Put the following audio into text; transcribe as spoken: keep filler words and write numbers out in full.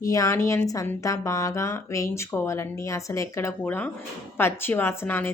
ఈ ఆనియన్స్ అంతా బాగా వేయించుకోవాలండి. అసలు ఎక్కడ కూడా పచ్చి వాసన అనేది.